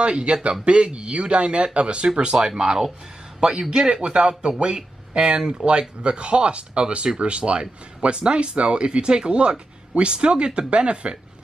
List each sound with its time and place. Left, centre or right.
0.0 s speech: right
2.4 s a man's voice: right